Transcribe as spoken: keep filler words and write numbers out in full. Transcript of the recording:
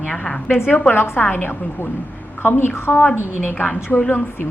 เงี้ยค่ะ benzoyl peroxide เนี่ยคุณคุณเขามีข้อดีในการช่วยเรื่องสิว